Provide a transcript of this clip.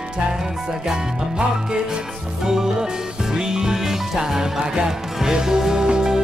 Ties. I got my pockets full of free time. I got devil.